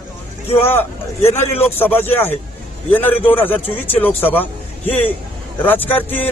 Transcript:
किंवा येणारी लोकसभा जी आहे, येणारी 2024ची लोकसभा ही राजकारणी.